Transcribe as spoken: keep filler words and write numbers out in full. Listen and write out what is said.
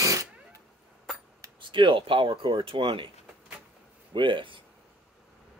Skil PowerCore twenty with